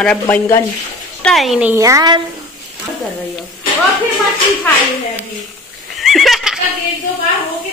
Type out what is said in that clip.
हमारा बैंगन पता ही नहीं यार कर रही हो। और फिर मछली खाई है अभी। एक दो बार हो।